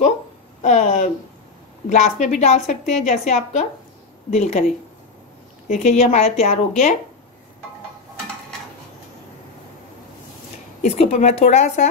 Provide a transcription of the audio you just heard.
Glass में भी डाल सकते हैं, जैसे आपका दिल करे। देखिए ये हमारा तैयार हो गया है। इसके ऊपर मैं थोड़ा सा।